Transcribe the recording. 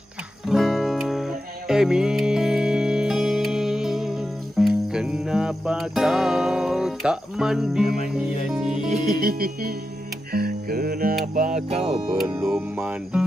Amy, kenapa kau tak mandi? Kenapa kau belum mandi?